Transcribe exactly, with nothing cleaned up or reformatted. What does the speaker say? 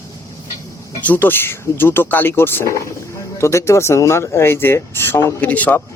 জুতো জুতো কালি করছেন। তো দেখতে পাচ্ছেন ওনার এই যে সামগ্রী সব।